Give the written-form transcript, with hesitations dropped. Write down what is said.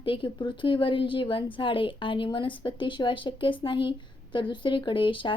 की पृथ्वीवरील जीवन झाडे आणि वनस्पतीशिवाय शक्यच नाही, तर दुसरीकडे.